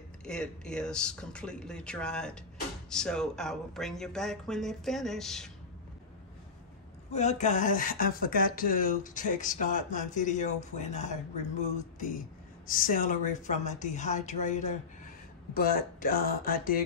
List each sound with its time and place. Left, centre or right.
0.2 s speech: centre
7.1 s speech: centre
12.6 s speech: left